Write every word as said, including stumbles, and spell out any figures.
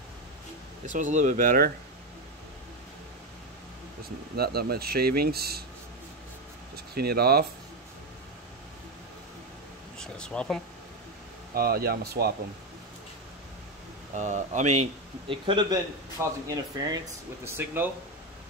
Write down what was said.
This one's a little bit better. There's not that much shavings. Just clean it off. Just gonna swap them? Uh, yeah, I'm gonna swap them. Uh, I mean, it could have been causing interference with the signal.